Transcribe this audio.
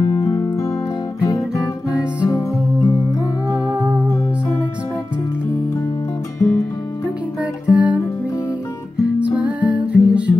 Dreamed that my soul rose unexpectedly, looking back down at me, smiled reassuringly.